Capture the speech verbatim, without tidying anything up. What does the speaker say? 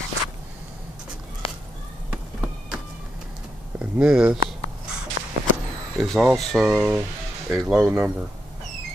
And this is also a low number.